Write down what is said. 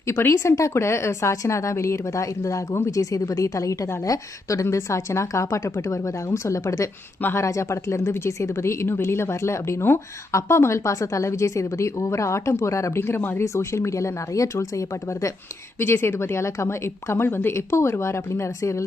இப்போ ரீசெண்டாக கூட சாச்சனா தான் வெளியேறுவதா இருந்ததாகவும் விஜய் சேதுபதி தலையிட்டதால தொடர்ந்து சாச்சனா காப்பாற்றப்பட்டு வருவதாகவும் சொல்லப்படுது. மகாராஜா படத்திலிருந்து விஜய் சேதுபதி இன்னும் வெளியில வரல அப்படின்னும் அப்பா மகள் பாசத்தால விஜய் சேதுபதி ஓவரா ஆட்டம் போறார் அப்படிங்கிற மாதிரி சோசியல் மீடியால நிறைய ட்ரோல் செய்யப்பட்டு வருது. விஜய் சேதுபதியால கமல் வந்து எப்போ வருவார் அப்படின்னு ரசிகர்கள்